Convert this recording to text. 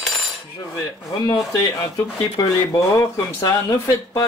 Je vais remonter un tout petit peu les bords, comme ça. Ne faites pas